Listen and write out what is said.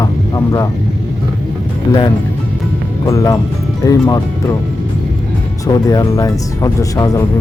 আমরা ল্যান্ড করলাম এই মাত্র সৌদি এয়ারলাইন্স হযরত শাহজালাল।